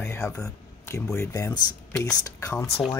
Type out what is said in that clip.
I have a Game Boy Advance based console.